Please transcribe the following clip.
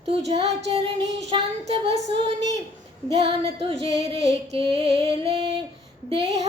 तुझ्या चरणी शांत बसूनी ध्यान तुझे रे केले. देह.